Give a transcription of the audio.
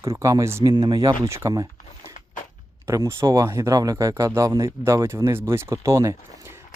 Крюками з змінними яблучками. Примусова гідравліка, яка давить вниз близько тони.